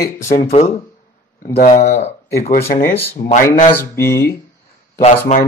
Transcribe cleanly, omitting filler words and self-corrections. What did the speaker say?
Simple. The equation is minus b plus minus.